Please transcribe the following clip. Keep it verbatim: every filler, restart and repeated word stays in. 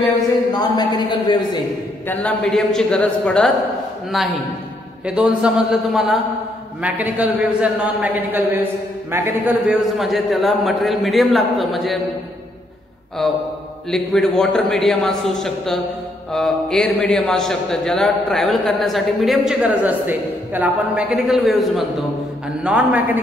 Waves आहे, non mechanical waves आहे, त्यांना मीडियमची गरज पडत नाही. हे दोन समजलं तुम्हाला, mechanical waves and non mechanical waves. Mechanical waves म्हणजे त्याला मटेरियल मीडियम लागतं, म्हणजे liquid water medium असू शकतं, एअर मीडियम असू शकतं, ज्याला ट्रॅव्हल करण्यासाठी मीडियमची गरज असते त्याला आपण मेकॅनिकल वेव्ज म्हणतो. आणि नॉन मेकॅनिकल.